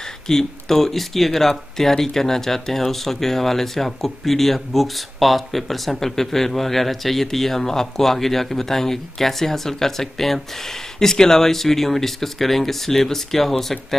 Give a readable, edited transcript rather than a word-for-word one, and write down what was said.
की। तो इसकी अगर आप तैयारी करना चाहते हैं, उसके हवाले से आपको PDF books, past paper, sample paper वगैरह चाहिए, तो ये हम आपको आगे जाके बताएंगे कि कैसे हासिल कर सकते हैं। इसके अलावा इस वीडियो में डिस्कस करेंगे सिलेबस क्या हो सकता।